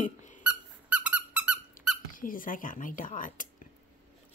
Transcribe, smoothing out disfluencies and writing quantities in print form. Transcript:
She says, I got my dot.